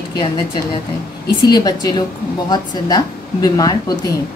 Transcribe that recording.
के अंदर चल जाता है, इसीलिए बच्चे लोग बहुत ज़्यादा बीमार होते हैं।